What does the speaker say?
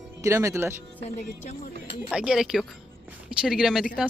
Giremediler. Sen de gideceksin oraya. Ya gerek yok. İçeri giremedikten.